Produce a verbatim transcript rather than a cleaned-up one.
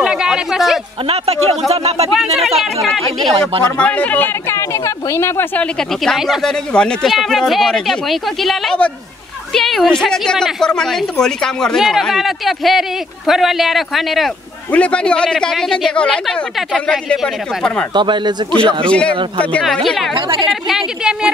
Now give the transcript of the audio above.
गाडेपछि नाप्दा के हुन्छ, नाप्दा बिग्रिँदैन, ल्याएर काटेको भुइँमा बस्यो अलिकति किला होइन, गर्दैन कि भन्ने त्यस्तो कुराहरू गरे कि भुइँको किलालाई अब त्यही हुन्छ कि प्रमाणले नि त भोलि काम गर्दैन। मेरो बाला त्यो फेरि फरुवा ल्याएर खनेर उसले पनि अधिकारले नै दिएको होला नि त, चन्द्रजीले पनि त्यो प्रमाण। तपाईँले चाहिँ किलाहरू किलाहरू उखालेर फ्याँकिदिए। मेरो।